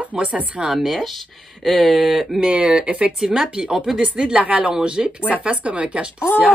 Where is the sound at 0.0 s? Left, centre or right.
Right.